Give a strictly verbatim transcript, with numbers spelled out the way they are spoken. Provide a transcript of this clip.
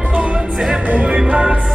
般這會拍。